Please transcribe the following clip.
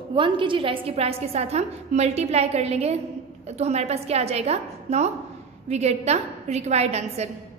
1 kg rice की price के साथ हम मल्टीप्लाई कर लेंगे तो हमारे पास क्या आ जाएगा? Now we get the required answer.